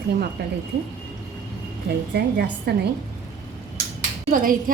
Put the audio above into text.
थेंब आपल्याला इथे घ्यायचा आहे, जास्त नाही. बघा, इथे.